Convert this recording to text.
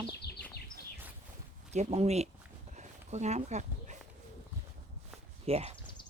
เก็บหม่องนี้ ก็งามคัก เพีย